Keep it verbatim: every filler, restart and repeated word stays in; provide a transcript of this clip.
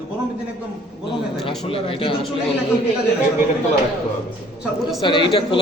গরমের দিন একদম গরমে থাকে। আসলে এটা আসলে বিদ্যুৎ চলে গেলে একদম টেকা যায় না স্যার। এটা খোলা রাখতে হবে। স্যার, ওটা স্যার, এইটা খোলা।